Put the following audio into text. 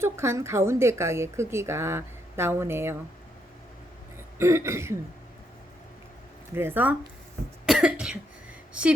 뾰족한 가운데 각의 크기가 나오네요. 그래서